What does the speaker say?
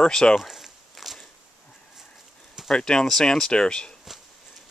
Or so. Right down the sand stairs.